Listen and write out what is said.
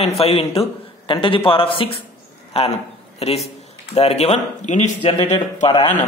5 into 10 to the power of 6 annum. That is, they are given units generated per annum.